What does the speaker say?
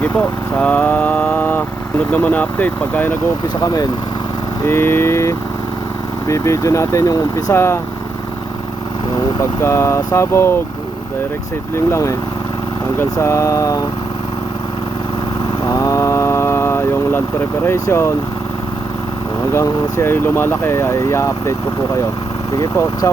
Sige po, sa sunod naman na update, pagka nag-uumpisa kami, i-video natin yung umpisa, yung pagkasabog, direct seedling lang eh, hanggang sa yung land preparation, hanggang siya ay lumalaki, ay i-update ko po kayo. Sige po, ciao.